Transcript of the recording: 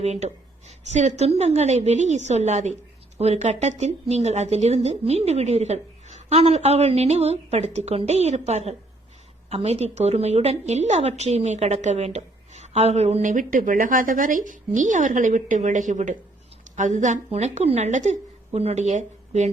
வேண்டும். சில துன்பங்களை வெளியே சொல்லாதே. ஒரு கட்டத்தில் நீங்கள் அதிலிருந்து மீண்டு விடுவீர்கள். ஆனால் அவர்கள் நினைவு படுத்திக் கொண்டே இருப்பார்கள். அமைதி பொறுமையுடன் எல்லாவற்றையுமே கடக்க வேண்டும். அவர்கள் உன்னை விட்டு விலகாத வரை நீ அவர்களை விட்டு விலகிவிடு. அதுதான் உனக்கும் நல்லது, உன்னுடைய.